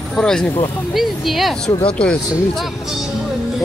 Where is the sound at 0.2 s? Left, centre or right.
Centre.